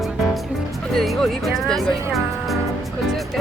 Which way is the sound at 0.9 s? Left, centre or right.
Centre.